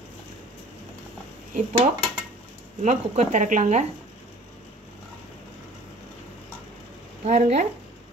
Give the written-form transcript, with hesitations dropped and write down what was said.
இப்போது நம்ம குக்கர் திறக்கலாங்க. பாருங்கள்.